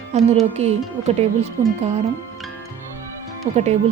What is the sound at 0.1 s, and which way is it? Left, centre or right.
A woman's voice, centre.